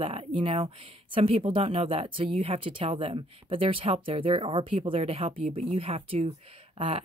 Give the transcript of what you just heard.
That, you know, some people don't know that, so you have to tell them. But there's help there. There are people there to help you, but you have to